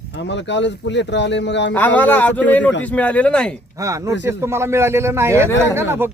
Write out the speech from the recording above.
आम्हाला कालच लेटर आले, मग आम्ही काल सुट्टी आम्हाला अजूनही होती. नोटीस मिळालेलं नाही. हा, नोटीस तुम्हाला मिळालेलं नाही हे सांगा ना फक्त.